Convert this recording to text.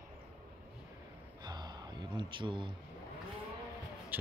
이번 주.